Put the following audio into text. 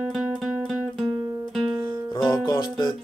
Rakastettu.